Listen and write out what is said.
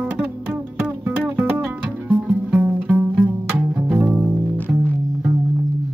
(no speech)